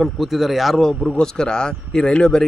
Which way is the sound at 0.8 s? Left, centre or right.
Centre.